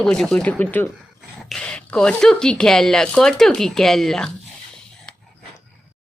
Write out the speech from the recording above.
কুচু কুচু কুচু। কত কি খেলনা, কত কি খেলনা।